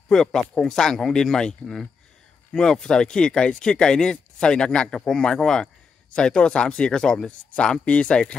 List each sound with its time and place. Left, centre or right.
0.1 s speech: centre